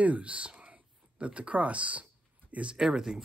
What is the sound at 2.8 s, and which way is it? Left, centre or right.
Speech, centre.